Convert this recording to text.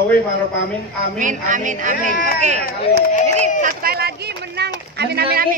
Ma'ruf Amin, amin, amin, amin. Oke. Jadi satu kali lagi menang, amin, amin, amin.